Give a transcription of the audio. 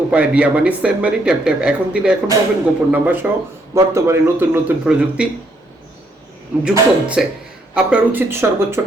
উপায় Ria money, send money, tap tap এখন দিলে এখন পাবেন গোপন নাম্বার সহ বর্তমানে নতুন নতুন প্রযুক্তি যুক্ত হচ্ছে। আপনার উচিত সর্বোচ্চ।